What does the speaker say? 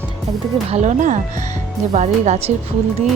একদিকে ভালো না যে বাড়ির গাছের ফুল দিয়ে।